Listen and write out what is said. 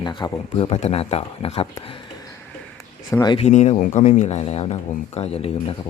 นะครับผมเพื่อพัฒนาต่อนะครับ สำหรับ EP นี้นะผมก็ไม่มีอะไรแล้วนะผมก็อย่าลืมนะครับ